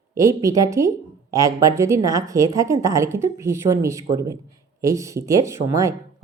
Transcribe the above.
এই পিঠাটি একবার যদি না খেয়ে থাকেন তাহলে কিন্তু ভীষণ মিস করবেন। এই শীতের সময়।